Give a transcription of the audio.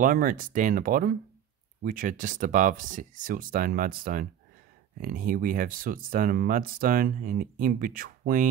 Conglomerates down the bottom, which are just above siltstone, mudstone. And here we have siltstone and mudstone, and in between